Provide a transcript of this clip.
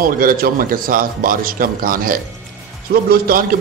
और गरज चमक के साथ बारिश का इम्कान है। सूबा बलूचिस्तान के।